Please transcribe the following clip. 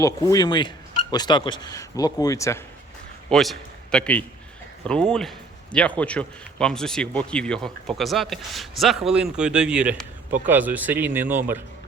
Блокуємий. Ось так ось блокується. Ось такий руль. Я хочу вам з усіх боків його показати. За хвилинкою довіри показую серійний номер.